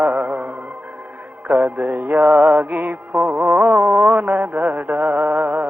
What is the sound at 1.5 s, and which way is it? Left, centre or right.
Music, right.